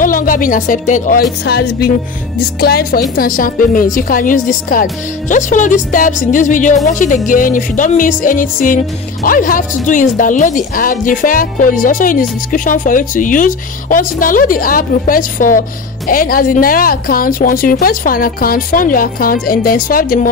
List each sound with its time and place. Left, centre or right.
0.0 s speech: left